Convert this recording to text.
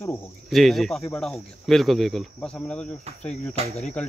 शुरू होगी। जी जी। काफी बड़ा हो गया। बिल्कुल बिल्कुल। बस हमने तो जो सही जुताई करी। कल।